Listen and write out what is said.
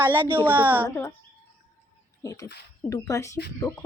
তালা দেওয়া। তালা দেওয়া। এটা দুপাশই পুরো।